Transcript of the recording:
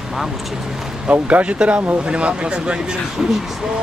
Mám určitě. A ukážete nám ho? Nemá to.